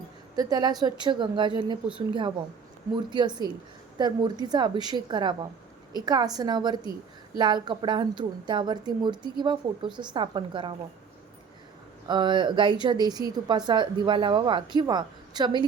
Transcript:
तर त्याला स्वच्छ गंगाजलने पुसून घ्यावं. मूर्ती असेल तर मूर्तीचा अभिषेक करावा. एका आसनावरती लाल कपडा अंथरून त्यावरती मूर्ती किंवा फोटोचं स्थापन करावं. गाईच्या देशी तुपाचा दिवा लावावा किंवा चमेली.